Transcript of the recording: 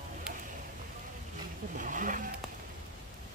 Cái bự.